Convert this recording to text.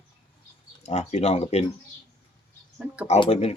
อ่ะ พี่น้องก็เป็น มันก็ เอาไปเป็น